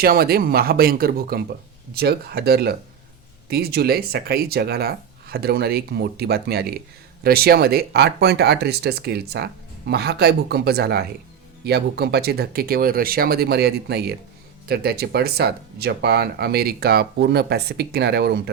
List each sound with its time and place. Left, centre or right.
0.0 s speech: right